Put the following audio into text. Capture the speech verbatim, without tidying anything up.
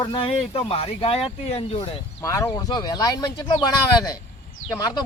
નહીં તો મારી ગાય હતી એની જોડે. મારો ઓળસો વેલા આઈને મને કેટલો બનાવે છે કે મારે તો.